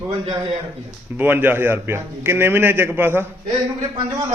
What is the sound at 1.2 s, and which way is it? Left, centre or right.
A man's voice, right.